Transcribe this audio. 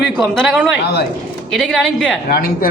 খুবই কম, তাই না কারণ ভাই? হ্যাঁ ভাই। এটা কি running pair? Running pair.